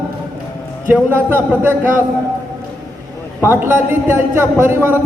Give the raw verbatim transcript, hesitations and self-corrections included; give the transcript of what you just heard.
जेवणाचा प्रत्येक घास पाटलांनी त्यांच्या परिवाराचा.